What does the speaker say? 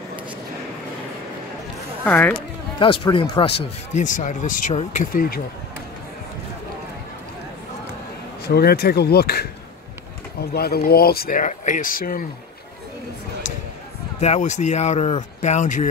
All right, that was pretty impressive, the inside of this church cathedral. So we're going to take a look over by the walls there. I assume that was the outer boundary.